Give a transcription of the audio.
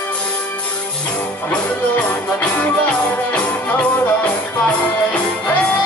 I was alone, I took a ride, I didn't know what I'd find.